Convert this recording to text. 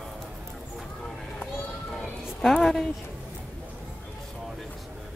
Старый.